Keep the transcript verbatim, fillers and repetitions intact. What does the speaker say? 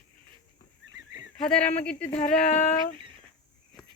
Father, আমাকে একটু ধরো।